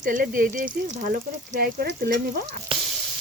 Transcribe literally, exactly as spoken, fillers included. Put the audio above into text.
তেলে দিয়ে দিয়েছি, ভালো করে ফ্রাই করে তুলে নিব।